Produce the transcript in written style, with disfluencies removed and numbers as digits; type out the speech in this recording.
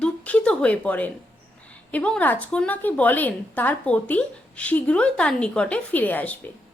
দুঃখিত হয়ে পড়েন এবং রাজকন্যাকে বলেন তার পতি শীঘ্রই তার নিকটে ফিরে আসবে।